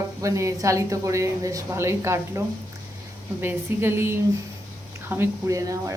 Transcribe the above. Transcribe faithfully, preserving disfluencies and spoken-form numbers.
মানে চালিত করে বেশ ভালোই কাটলো। বেসিক্যালি আমি কুড়ে না, আমার।